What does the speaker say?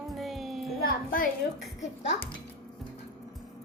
왜 아빠 이렇게 했다?